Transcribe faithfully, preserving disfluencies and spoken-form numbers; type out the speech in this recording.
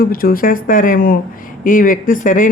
చూసేస్తారేమో. ఈ వ్యక్తి సరైన.